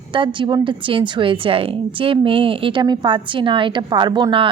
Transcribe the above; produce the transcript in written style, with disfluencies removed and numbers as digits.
তার জীবনটা চেঞ্জ হয়ে যায়। যে মেয়ে এটা আমি পারছি না, এটা পারবো না।